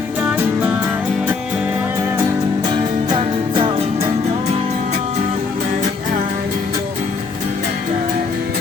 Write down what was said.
ได้ไหม คันเจ้าบ่ยอมให้อ้ายคงเสียใจ